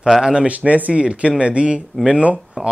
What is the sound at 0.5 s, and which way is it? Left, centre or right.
Speech, right.